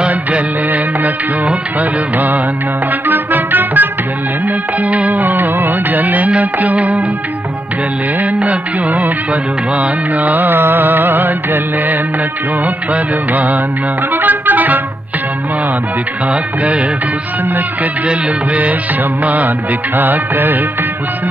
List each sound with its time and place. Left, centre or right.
1.8 s music: right
8.4 s music: right
10.4 s music: right
18.0 s music: right
20.0 s music: right